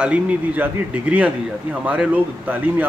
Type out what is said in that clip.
तालीम नहीं दी जाती, डिग्रियां दी जाती। हमारे लोग तालीम।